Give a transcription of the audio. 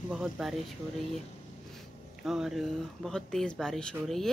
बहुत बारिश हो रही है और बहुत तेज़ बारिश हो रही है।